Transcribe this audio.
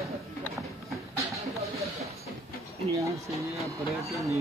यहाँ से ये ऑपरेटिंग।